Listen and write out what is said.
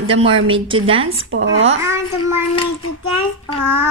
The mermaid to dance po. The mermaid to dance po.